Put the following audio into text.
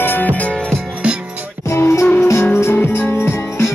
(no speech)